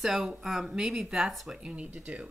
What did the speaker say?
So maybe that's what you need to do.